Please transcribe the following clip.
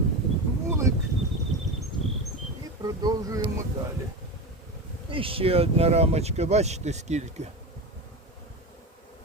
Вулик і продовжуємо далі. І ще одна рамочка, бачите, скільки.